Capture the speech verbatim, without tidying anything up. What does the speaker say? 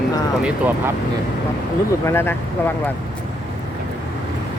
ตรงนี้ตัวพับเนี่ย หลุดหลุดมาแล้วนะ ระวังระวัง